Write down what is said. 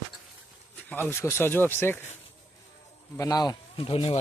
अब उसको सजो अभिषेक, बनाओ ढोने वाला।